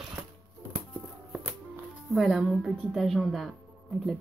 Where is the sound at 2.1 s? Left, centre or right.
Centre.